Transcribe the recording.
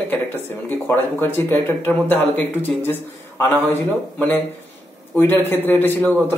Character same, এমনকি খরাজ মুখার্জির ক্যারেক্টারটার মধ্যে হালকা একটু চেঞ্জেস আনা হয়েছিল, মানে ওইটার ক্ষেত্রে এটা ছিল অতটা।